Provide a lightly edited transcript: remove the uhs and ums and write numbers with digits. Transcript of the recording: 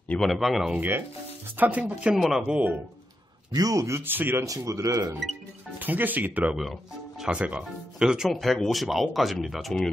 이번에 빵에 나온 게 스타팅 포켓몬하고 뮤, 뮤츠 이런 친구들은 두 개씩 있더라고요, 자세가. 그래서 총 159가지입니다, 종류는.